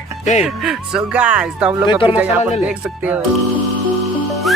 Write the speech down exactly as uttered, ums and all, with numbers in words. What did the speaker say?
So guys तो हम लोग का पिज्जा यहाँ पर देख सकते हो।